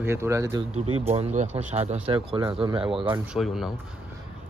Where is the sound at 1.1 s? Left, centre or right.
Right.